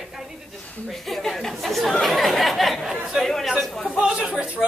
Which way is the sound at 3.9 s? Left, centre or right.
Centre.